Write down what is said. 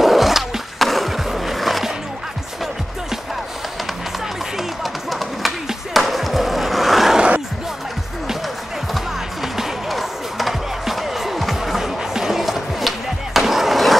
Hours. See the coolest avenue, I can smell the gush power. Summer's Eve, I drop the grease chill. Lose one like Drew Hill, stay fly till you get ill sitting. Now that's ill. Two choices, either squeeze or pill. Now that's real.